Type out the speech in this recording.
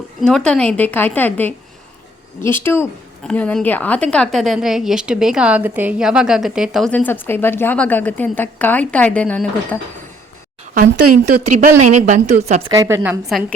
ನೋಡ್ತಾನೆ ಇದ್ದೆ, ಕಾಯ್ತಾ ಇದ್ದೆ. ಎಷ್ಟು ನನಗೆ ಆತಂಕ ಆಗ್ತಾಯಿದೆ ಅಂದರೆ, ಎಷ್ಟು ಬೇಗ ಆಗುತ್ತೆ, ಯಾವಾಗ ಆಗುತ್ತೆ, 1000 ಸಬ್ಸ್ಕ್ರೈಬರ್ ಯಾವಾಗ ಆಗುತ್ತೆ ಅಂತ ಕಾಯ್ತಾ ಇದ್ದೆ ನಾನು, ಗೊತ್ತಾ? ಅಂತೂ ಇಂತೂ 999ಗೆ ಬಂತು ಸಬ್ಸ್ಕ್ರೈಬರ್ ನಮ್ಮ ಸಂಖ್ಯೆ.